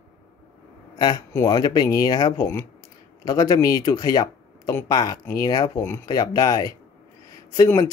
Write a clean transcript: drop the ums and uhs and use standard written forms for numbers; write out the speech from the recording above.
อ่ะหัวมันจะเป็นอย่างนี้นะครับผม แล้วก็จะมีจุดขยับตรงปากอย่างนี้นะครับผมขยับได้ ซึ่งมัน